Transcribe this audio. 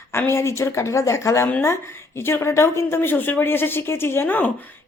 আমি আর ইঁচড় কাটাটা দেখালাম না। ইঁচড় কাটাটাও কিন্তু আমি শ্বশুরবাড়ি এসে শিখেছি, জানো।